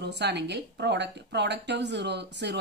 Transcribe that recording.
ആണെങ്കിൽ product of zero zero.